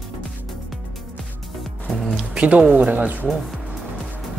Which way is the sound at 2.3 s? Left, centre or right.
Right.